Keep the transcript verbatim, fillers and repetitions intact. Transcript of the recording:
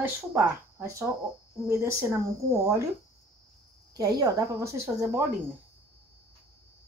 Mais fubá, vai só umedecer na mão com óleo, que aí, ó, dá pra vocês fazer bolinha.